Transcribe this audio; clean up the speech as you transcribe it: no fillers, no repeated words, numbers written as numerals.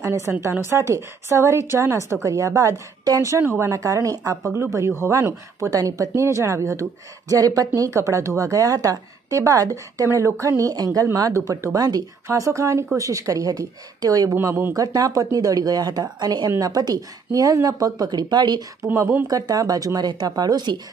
અને સંતાનો સાથે સવારે ચા નાસ્તો કર્યા બાદ ટેન્શન હોવાના કારણે આ પગલું ભર્યું હોવાનું પોતાની પત્નીને જણાવ્યું હતું. જ્યારે પત્ની કપડાં ધોવા ગયા હતા તે બાદ તેમણે લોખંડની એંગલમાં દુપટ્ટો બાંધી ફાંસો ખાવાની કોશિશ કરી હતી. તેઓએ બૂમાબૂમ કરતા પત્ની દોડી ગયા હતા અને એમના પતિ નિયાઝના પગ પકડી પાડી બૂમાબૂમ કરતા બાજુમાં રહેતા પાડોશી